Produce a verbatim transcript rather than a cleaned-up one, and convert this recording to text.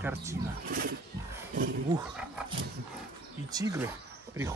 Картина. Ух. И тигры приходят.